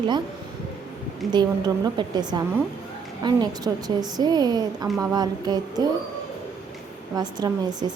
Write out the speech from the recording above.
ఇలా దేవుని రూమ్లో పెట్టేశాము. అండ్ నెక్స్ట్ వచ్చేసి అమ్మవారికి అయితే వస్త్రం వేసేసి.